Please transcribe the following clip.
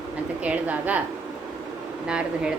ಅಂತ ಕೇಳಿದಾಗ ನಾರದ ಹೇಳ್ತಾರೆ.